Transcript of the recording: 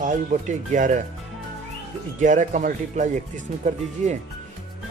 आयु बटे 11, तो 11 का मल्टीप्लाई 31 में कर दीजिए।